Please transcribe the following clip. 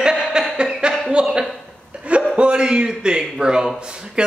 What do you think, bro? Because